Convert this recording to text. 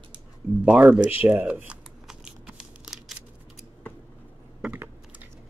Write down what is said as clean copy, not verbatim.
Barbashev.